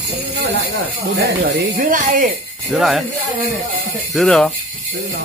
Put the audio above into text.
Đun lại lửa đi. Giữ lại. Giữ lại á? Giữ được không?